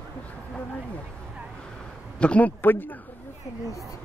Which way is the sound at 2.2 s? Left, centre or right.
Centre.